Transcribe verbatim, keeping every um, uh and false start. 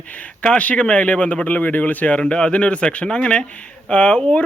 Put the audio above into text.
കാർഷിക മേഖലയെ ബന്ധപ്പെട്ടുള്ള വീഡിയോകൾ ചെയ്യാറുണ്ട്, അതിനൊരു സെക്ഷൻ. അങ്ങനെ ആ, ഓരോ.